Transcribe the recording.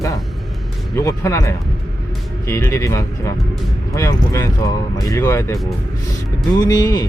요거 편하네요. 이렇게 일일이 막 이렇게 막 화면 보면서 막 읽어야 되고 눈이.